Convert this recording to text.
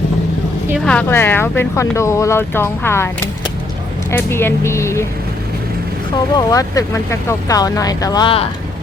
ที่พักแล้วเป็นคอนโดเราจองผ่าน Airbnb เขาบอกว่าตึกมันจะเก่าๆหน่อยแต่ว่า